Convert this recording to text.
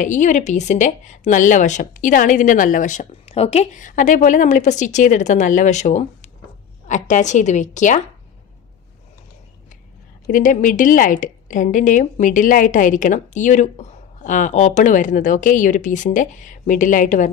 ഈ ഒരു പീസിന്റെ നല്ല വശം, ഇതാണ് ഇതിന്റെ നല്ല വശം. ഓക്കെ, അതേപോലെ നമ്മളിപ്പോൾ സ്റ്റിച്ച് ചെയ്തെടുത്ത നല്ല വശവും അറ്റാച്ച് ചെയ്ത് വെക്കുക. ഇതിന്റെ മിഡിലായിട്ട്, രണ്ടിന്റെയും മിഡിലായിട്ടായിരിക്കണം ഈ ഒരു ഓപ്പൺ വരുന്നത്. ഓക്കെ, ഈ ഒരു പീസിന്റെ മിഡിലായിട്ട് വരുന്നത്.